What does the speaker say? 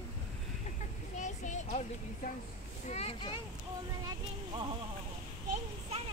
谁谁？好，你先。我们来给你。好好好好。给你下。